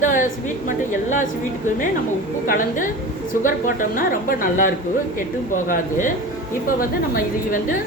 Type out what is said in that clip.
இந்த ஸ்வீட் மட்டும் எல்லா ஸ்வீட்டுக்குமே நம்ம உப்பு கலந்து சுகர் போட்டோம்னா ரொம்ப நல்லாயிருக்கும், கெட்டும் போகாது. இப்போ வந்து நம்ம இது வந்து.